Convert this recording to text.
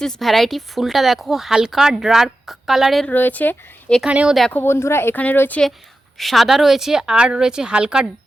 Variety. ফুলটা দেখো হালকা ডার্ক কালারের রয়েছে। এখানেও দেখো বন্ধুরা, এখানে রয়েছে সাদা রয়েছে আর রয়েছে হালকা।